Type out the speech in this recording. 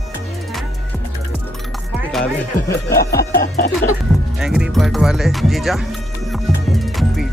Angry bird वाले जीजा।